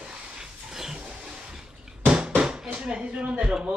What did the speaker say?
해주면 해주는 대로 뭐.